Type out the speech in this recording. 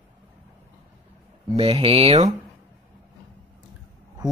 Behave.